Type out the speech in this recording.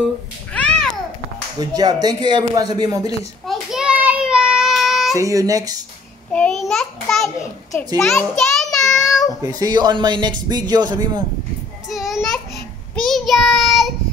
Ow! Good job. Thank you, everyone. Sabihin mo, bilis. Thank you, everyone. See you next. See you next time. To See you. Channel. Okay, see you on my next video. Sabihin mo. To the next video.